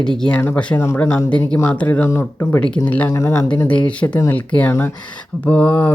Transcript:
ഇരിക്കുകയാണ്. പക്ഷേ നമ്മുടെ നന്ദിനിക്ക് മാത്രം ഇതൊന്നും ഒട്ടും പിടിക്കുന്നില്ല. അങ്ങനെ നന്ദിനി ദേഷ്യത്തിൽ നിൽക്കുകയാണ്. അപ്പോൾ.